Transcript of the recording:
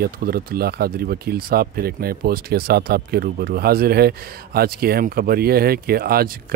कुदरतुल्लाह क़ादरी वकील साहब फिर एक नए पोस्ट के साथ आपके रूबरू हाजिर है। आज की अहम खबर यह है कि आज।